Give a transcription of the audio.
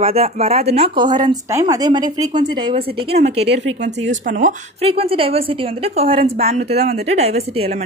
வராதுன்னா coherence time. அதே மாதிரி frequency டைவர்சிட்டிக்கு நம்ம career frequency use பண்ணுவோம். ஃப்ரீக்வன்சி டைவர்சிட்டி வந்துட்டு கோஹரன்ஸ் பேண்ட்வித் தான் வந்துட்டு டைவர்சிட்டி எலமெண்ட்.